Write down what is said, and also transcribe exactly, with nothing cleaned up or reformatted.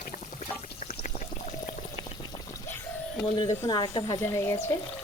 বন্ধুরা দেখুন, আর একটা ভাজা হয়ে গেছে।